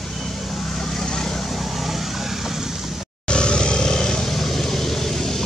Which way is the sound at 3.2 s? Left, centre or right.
Left.